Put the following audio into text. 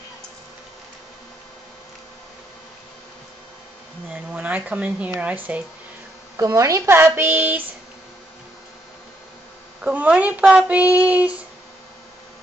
And then when I come in here, I say, good morning, puppies. Good morning, puppies.